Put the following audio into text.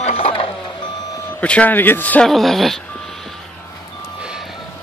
We're trying to get to 7-Eleven.